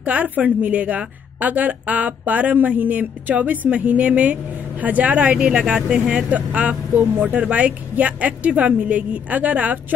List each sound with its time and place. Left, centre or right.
0.0 s a woman's voice: right
5.2 s speech: centre